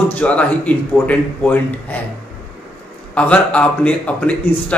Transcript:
ज़्यादा ही important point है। अगर आपने अपने इंस्टा।